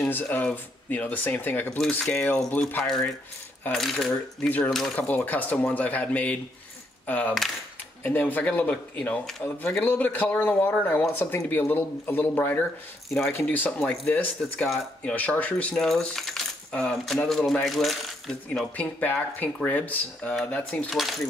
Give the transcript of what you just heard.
Of, you know, the same thing, like a blue scale, blue pirate. These are a couple of custom ones I've had made. And then if I get a little bit, you know, if I get a little bit of color in the water and I want something to be a little brighter, you know, I can do something like this that's got, you know, chartreuse nose, another little maglip, you know, pink back, pink ribs. That seems to work pretty